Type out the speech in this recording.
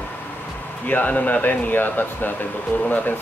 Iyaano natin, i-attach natin. Tuturo natin.